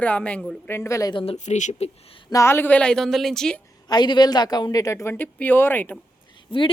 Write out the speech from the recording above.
రా మ్యాంగోలు 2500 free shipping. 4500 నుంచి 5000 దాకా ఉండేటటువంటి ప్యూర్ ఐటమ్.